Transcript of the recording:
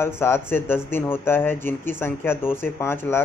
7 से 10 दिन होता है, जिनकी संख्या 2 से 5 लाख।